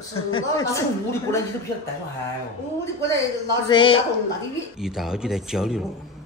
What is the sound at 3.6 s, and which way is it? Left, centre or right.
Speech, centre.